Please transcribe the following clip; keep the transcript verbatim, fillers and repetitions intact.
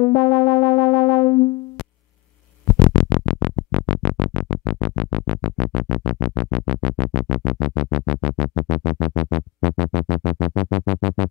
(no speech)